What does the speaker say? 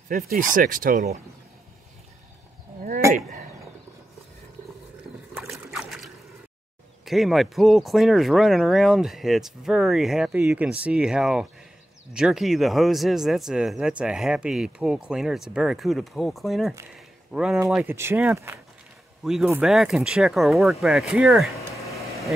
56 total. All right. Okay, my pool cleaner's running around. It's very happy. You can see how jerky the hose is. That's a happy pool cleaner. It's a Barracuda pool cleaner running like a champ. We go back and check our work back here.